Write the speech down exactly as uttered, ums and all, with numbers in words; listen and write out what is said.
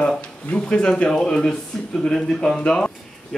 Nous présenter alors, le site de l'Indépendant. Et